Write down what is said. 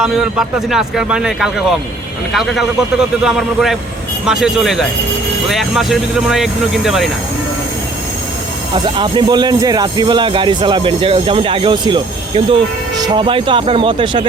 আমি পারতাছি না, আজকে আর পাই নাই, কালকে খাওয়াবো। মানে কালকে কালকে করতে করতে তো আমার মনে করে এক মাসে চলে যায়, মানে এক মাসের ভিতরে মনে হয় একদিনও কিনতে পারি না। আচ্ছা, আপনি বললেন যে রাত্রিবেলা গাড়ি চালাবেন, যেমনটি আগেও ছিল, কিন্তু সবাই তো আপনার মতের সাথে।